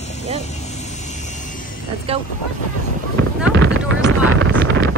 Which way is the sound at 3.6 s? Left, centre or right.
Centre.